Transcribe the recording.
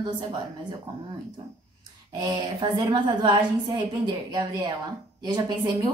Doce agora, mas eu como muito. Fazer uma tatuagem e se arrepender, Gabriela. Eu já pensei mil